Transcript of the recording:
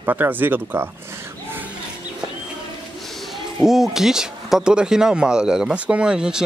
Para traseira do carro. O kit tá todo aqui na mala, galera. Mas como a gente